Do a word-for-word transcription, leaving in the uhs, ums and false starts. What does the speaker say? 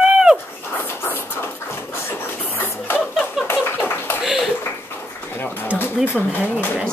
I don't know. Don't leave them hanging.